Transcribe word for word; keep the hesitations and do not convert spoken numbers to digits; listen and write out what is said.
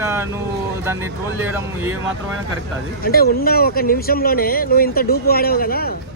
నువ్వు దాన్ని ట్రోల్ చేయడం ఏ మాత్రమైనా కరెక్ట్ అది? అంటే ఉన్న ఒక నిమిషంలోనే నువ్వు ఇంత డూపు వాడావు కదా.